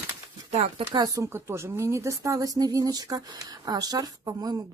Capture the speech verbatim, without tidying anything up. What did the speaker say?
Так, такая сумка тоже мне не досталась, новиночка. А шарф, по-моему,